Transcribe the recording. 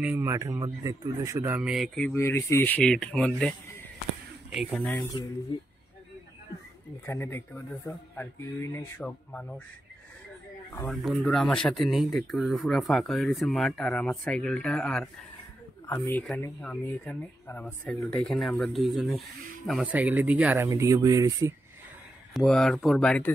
নেই মাঠের মধ্যে, দেখতে পাচ্ছ শুধু আমি একই বয়ে রয়েছি সিঁড়িটার মধ্যে। এখানে আমি বয়ে রয়েছি, এখানে দেখতে পাচ্ছ আর কেউই নেই, সব মানুষ আমার বন্ধুরা আমার সাথে নেই। দেখতে পাচ্ছ পুরো ফাঁকা হয়ে রয়েছে মাঠ। আর আমার সাইকেলটা আর আমি এখানে আর আমার সাইকেলটা এখানে, আমরা দুইজনে, আমার সাইকেলের দিকে আর আমি দিকে বয়ে রয়েছি। বয়ার পর বাড়িতে।